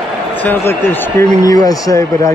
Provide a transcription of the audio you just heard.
Sounds like they're screaming USA, but I